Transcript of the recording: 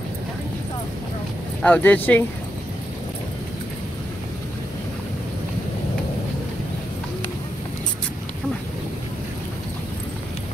I think she saw a squirrel. Oh, did she? Come on.